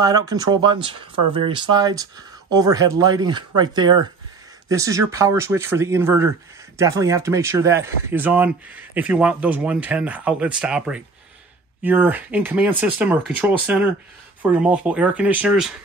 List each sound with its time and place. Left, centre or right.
0.0 s speech: centre